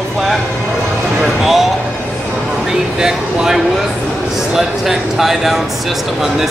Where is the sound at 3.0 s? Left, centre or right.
Centre.